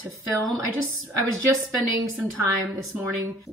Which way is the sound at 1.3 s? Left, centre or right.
Right.